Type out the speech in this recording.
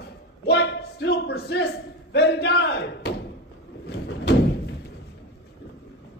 What? Still persist? Then die!